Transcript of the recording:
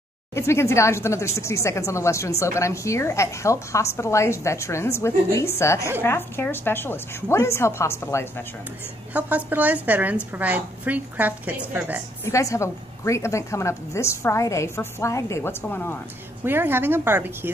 It's Mackenzie Dodge with another 60 Seconds on the Western Slope, and I'm here at Help Hospitalized Veterans with Lisa, craft care specialist. What is Help Hospitalized Veterans? Help Hospitalized Veterans provide free craft kits for vets. You guys have a great event coming up this Friday for Flag Day. What's going on? We are having a barbecue.